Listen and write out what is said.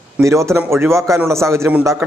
നിരോധനം ഒഴിവാക്കാനുള്ള സാഹചര്യം ഉണ്ടാക്കണം.